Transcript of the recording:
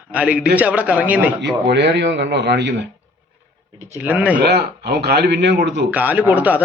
അല്ല, ഇടിച്ച് അവിടെ കറങ്ങിന്നേ. ഈ കൊലയാളി അവൻ കണ്ടോ കാണിക്കുന്നേ? ഇല്ലെന്നേ. അല്ല, അവൻ കാല് പിന്നെയും കൊടുത്തു. കാല് കൊടുത്തു. അത്.